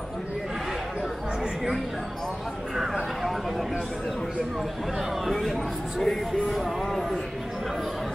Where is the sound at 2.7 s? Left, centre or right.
Centre.